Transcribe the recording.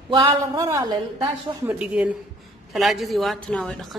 Waa la raraa le daash, wax ma dhigeen. Talaajadii waatanaa, way dhaqan.